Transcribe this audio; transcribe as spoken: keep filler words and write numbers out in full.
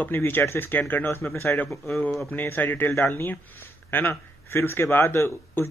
अपनी वीचैट से स्कैन करना है, उसमें अपने साइड अपने सारी डिटेल डालनी है, है ना। फिर उसके बाद उस।